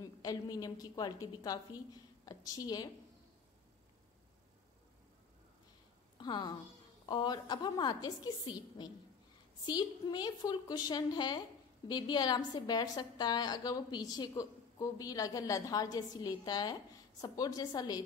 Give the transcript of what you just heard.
Aluminium की quality भी काफ़ी अच्छी है। हाँ, और अब हम आते हैं इसकी सीट में। सीट में फुल कुशन है, बेबी आराम से बैठ सकता है। अगर वो पीछे को भी अगर लधार जैसी लेता है, सपोर्ट जैसा।